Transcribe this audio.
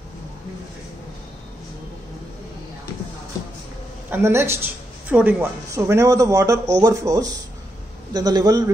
And the next floating one. So whenever the water overflows, then the level